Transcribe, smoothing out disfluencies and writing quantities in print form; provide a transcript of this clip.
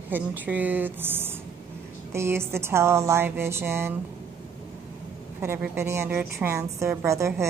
Hidden truths. They use the tell a lie vision. Put everybody under a trance. They're a brotherhood.